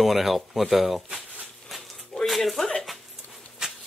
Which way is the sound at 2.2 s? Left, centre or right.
Centre.